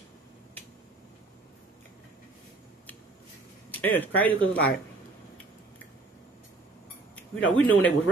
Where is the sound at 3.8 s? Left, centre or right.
Centre.